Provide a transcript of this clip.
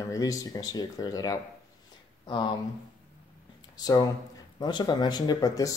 Release, you can see it clears it out. So I'm not sure if I mentioned it, but this